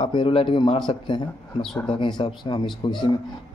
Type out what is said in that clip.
आप एरोलाइट भी मार सकते हैं अपना सुविधा के हिसाब से। हम इसको इसी में।